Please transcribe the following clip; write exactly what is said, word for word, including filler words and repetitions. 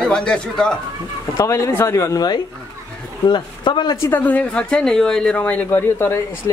भन्दैछु त। तपाईँले पनि सरी भन्नुभयो है। ल, तपाईँलाई चित्त दुखेको छ छैन यो अहिले रमाइलो गरियो तर यसले।